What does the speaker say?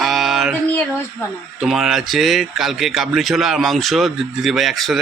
আর নিয়ে রোস্ট বানাও। তোমার আছে কালকে কাবলি ছোলা আর মাংস দিদিভাই একসাথে।